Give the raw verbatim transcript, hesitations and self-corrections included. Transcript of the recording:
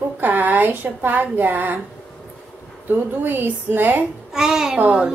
Pro caixa pagar tudo isso, né? É, Pode.